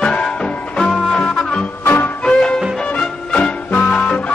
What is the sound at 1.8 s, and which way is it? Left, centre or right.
Music, left.